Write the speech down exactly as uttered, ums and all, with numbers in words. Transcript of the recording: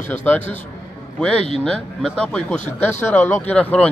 Τάξης που έγινε μετά από είκοσι τέσσερα ολόκληρα χρόνια.